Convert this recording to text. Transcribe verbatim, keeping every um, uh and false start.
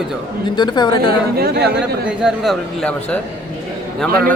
ജിന്റോന്റെ favourite ആരാണ്? എനിക്ക് അങ്ങനെ പ്രത്യേകിച്ച് ആരും ഫേവറേറ്റ് ഇല്ല. പക്ഷെ ഞാൻ പറഞ്ഞത്.